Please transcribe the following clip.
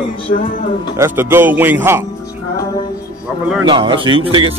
That's the gold wing hop. I'm gonna learn. No, that's you. Stick it.